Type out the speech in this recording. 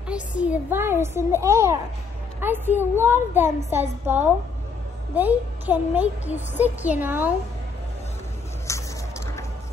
I see the virus in the air. I see a lot of them, says Bo. They can make you sick, you know.